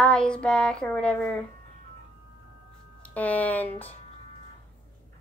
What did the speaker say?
Is back or whatever. And.